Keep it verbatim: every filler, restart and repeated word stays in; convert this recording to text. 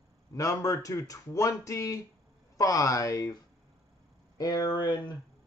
Number two twenty-five, Aaron